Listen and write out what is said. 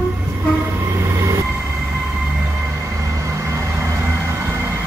(no speech)